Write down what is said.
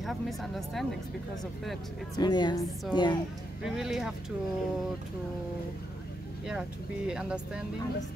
Have misunderstandings because of that. It's obvious. So we really have to be understanding.